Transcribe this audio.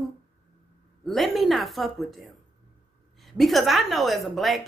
Let me not fuck with them. Because I know as a black